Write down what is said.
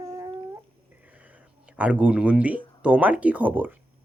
আর গুনগুনদি, তোমার কি খবর?